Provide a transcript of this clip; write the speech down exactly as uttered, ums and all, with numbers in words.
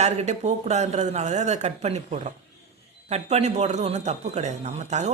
யாருக்கிட்டே போகக்கூடாதுன்றதுனால தான் அதை கட் பண்ணி போடுறோம். கட் பண்ணி போடுறது ஒன்றும் தப்பு கிடையாது. நம்ம தகவல்.